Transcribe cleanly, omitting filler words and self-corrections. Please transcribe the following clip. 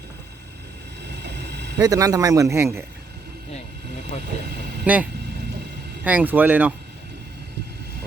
เฮ้ยตอนนั้นทำไมเหมือนแห้งแท้ แห้งไม่ค่อยเปียก นี่ แห้งสวยเลยเนาะ